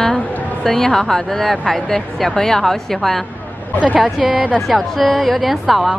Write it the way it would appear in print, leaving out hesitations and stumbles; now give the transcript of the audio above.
生意好好，都在排队，小朋友好喜欢啊。这条街的小吃有点少啊。